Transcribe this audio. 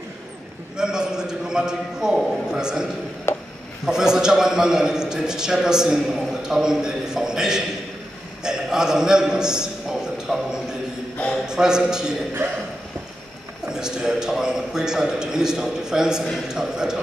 Members of the Diplomatic Corps present, Professor Chabani Mangani, the Deputy Chairperson of the Thabo Mbeki Foundation, and other members of the Thabo Mbeki Board present here, Mr. Thabang Makwetla, Deputy Minister of Defense and Military Veterans.